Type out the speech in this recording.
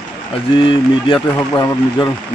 আজি মিডিয়াতে হওক বা আমাৰ নিজৰ।